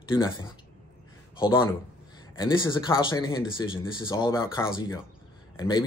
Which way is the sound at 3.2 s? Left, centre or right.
Centre.